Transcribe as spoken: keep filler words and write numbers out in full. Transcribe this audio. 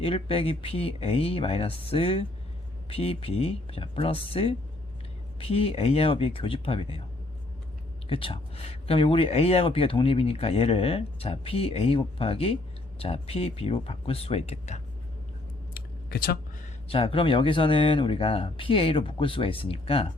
일 빼기 PA 마이너스 PB, 자, 플러스 피에이하고 B 교집합이 돼요. 그쵸? 그럼 우리 A하고 B가 독립이니까 얘를 자, PA 곱하기 자, 피비로 바꿀 수가 있겠다. 그쵸? 자, 그럼 여기서는 우리가 피에이로 묶을 수가 있으니까.